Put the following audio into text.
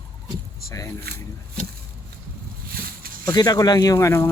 So, ayan, mga idol. Pakita ko lang yung ano.